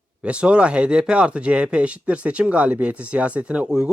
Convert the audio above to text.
Ve sonra HDP artı CHP eşittir seçim galibiyeti siyasetine uygun.